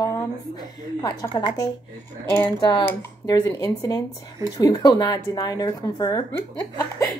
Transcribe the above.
Bombs, hot chocolate. And there's an incident, which we will not deny nor confirm.